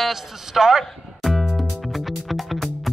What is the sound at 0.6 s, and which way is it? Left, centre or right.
Speech, centre.